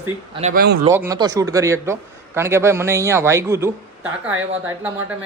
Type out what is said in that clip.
અને ભાઈ, હું વ્લોગ નતો શૂટ કરી શકતો, કારણ કે ભાઈ મને અહીંયા વાગ્યું હતું, ટાંકા આવ્યા હતા, એટલા માટે મેં.